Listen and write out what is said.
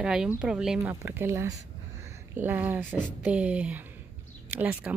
Pero hay un problema porque las